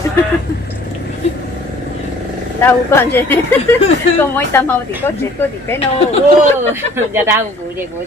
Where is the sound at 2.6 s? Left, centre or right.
Centre.